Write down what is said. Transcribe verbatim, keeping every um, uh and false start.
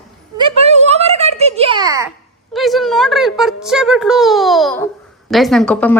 Over ಆಡ್ತಿದ್ಯಾ? Guys, ನೋಡ್ರಿ, ಇಲ್ಲಿ ಪರಿಚಯ ಬಿಟ್ಲು. ಗೈಸ್, ನಾನು ಕೋಪ.